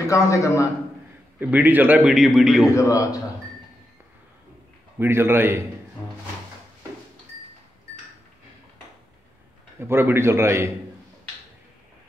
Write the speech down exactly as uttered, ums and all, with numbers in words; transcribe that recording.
कहाँ से करना है? वीडियो चल रहा है, वीडियो वीडियो चल रहा है। अच्छा, वीडियो चल रहा है ये, ये पूरा वीडियो चल रहा है ये।